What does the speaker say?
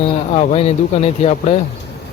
આ ભાઈની દુકાનેથી આપણે.